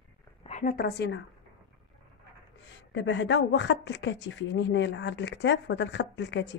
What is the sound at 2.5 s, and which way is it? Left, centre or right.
Speech, left.